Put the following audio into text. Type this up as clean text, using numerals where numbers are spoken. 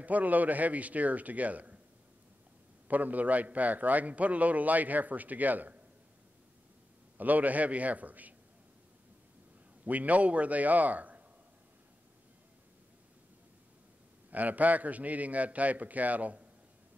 Put a load of heavy steers together, put them to the right packer. I can put a load of light heifers together, a load of heavy heifers. We know where they are. And a packer's needing that type of cattle.